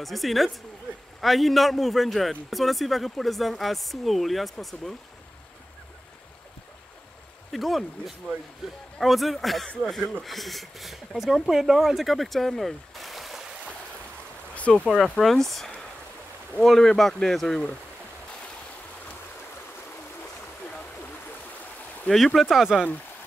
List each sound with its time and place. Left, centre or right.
0.0 s a man's voice: centre
7.5 s a man's voice: centre
14.5 s a sound: left
15.1 s a man's voice: centre
22.1 s a man's voice: centre